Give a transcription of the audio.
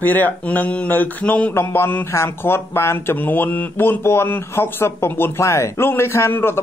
ភិរក្សនិងនៅក្នុងតំបន់ហាមឃាត់បានចំនួន4069ផ្លែ។ លោកនាយខណ្ឌរដ្ឋ